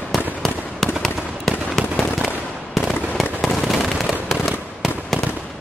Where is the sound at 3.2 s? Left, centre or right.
Centre.